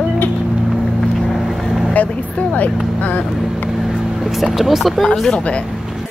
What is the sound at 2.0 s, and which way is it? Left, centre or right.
Speech, left.